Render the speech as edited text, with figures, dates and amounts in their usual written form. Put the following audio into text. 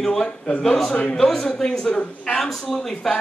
You know what? Those are things that are absolutely